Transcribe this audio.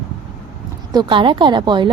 তো কারা কারা পয়লা